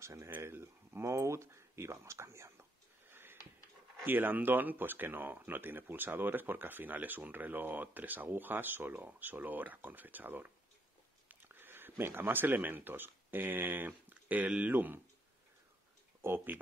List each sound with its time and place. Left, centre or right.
0.0 s speech: right
1.0 s speech: right
3.1 s sniff: right
4.0 s speech: right
16.2 s speech: right